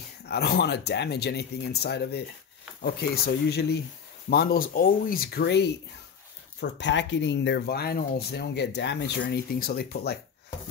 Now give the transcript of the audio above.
I don't want to damage anything inside of it. Okay, so usually Mondo's always great for packaging their vinyls. They don't get damaged or anything, so they put like